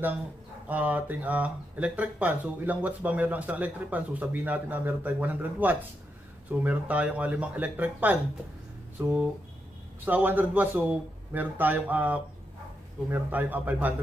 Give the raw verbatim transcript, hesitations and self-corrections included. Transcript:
Ng ating uh, electric fan. So ilang watts ba meron ng isang electric fan? So sabihin natin na meron tayong one hundred watts. So meron tayong uh, limang electric fan. So sa one hundred watts, so meron tayong uh, so meron tayong uh, five hundred.